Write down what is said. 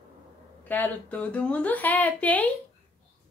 Quero todo mundo happy, hein?